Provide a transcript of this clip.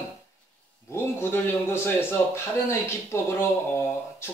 무음구둘연구소에서 파련의 기법으로.